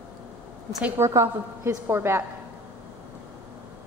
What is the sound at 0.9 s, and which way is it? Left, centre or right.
A woman's voice, right.